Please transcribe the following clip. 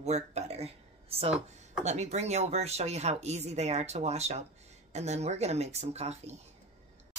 Work better. So let me bring you over, show you how easy they are to wash up, and then we're going to make some coffee.